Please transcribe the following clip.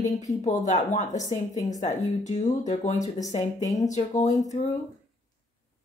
Meeting people that want the same things that you do. They're going through the same things you're going through.